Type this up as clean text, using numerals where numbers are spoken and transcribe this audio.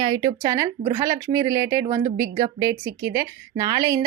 YouTube channel. Gruhalakshmi related ಒಂದು big update ಸಿಕ್ಕಿದೆ. ನಾಳೆಯಿಂದ.